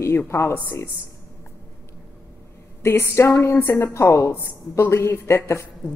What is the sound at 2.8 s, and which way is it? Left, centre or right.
A woman's voice, left.